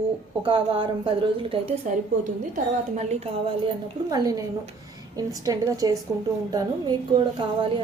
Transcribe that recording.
ఒక వారం 10 రోజులకైతే సరిపోతుంది. తర్వాత మళ్ళీ కావాలి అన్నప్పుడు మళ్ళీ నేను ఇన్స్టెంట్గా చేసుకుంటూ ఉంటాను. మీకు కూడా కావాలి.